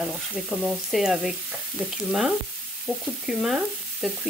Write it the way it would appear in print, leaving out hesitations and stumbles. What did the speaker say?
Alors, je vais commencer avec le cumin, beaucoup de cumin, de